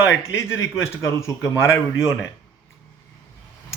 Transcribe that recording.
એટલી જ રિક્વેસ્ટ કરું છું કે મારા વિડીયોને.